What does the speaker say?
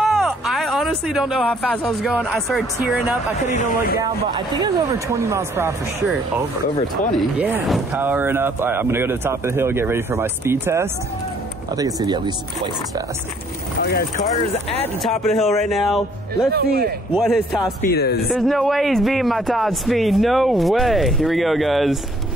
I honestly don't know how fast I was going. I started tearing up. I couldn't even look down, but I think I was over 20 miles per hour for sure. Over 20? Yeah. Powering up. All right, I'm gonna go to the top of the hill, get ready for my speed test. I think it's gonna be at least twice as fast. All right, guys, Carter's at the top of the hill right now. Let's see what his top speed is. There's no way he's beating my top speed. No way. Here we go, guys.